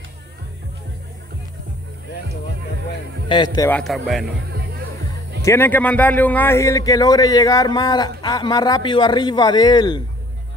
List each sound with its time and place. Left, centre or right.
3.3 s a man's voice: centre
3.8 s speech: centre
5.4 s a man's voice: centre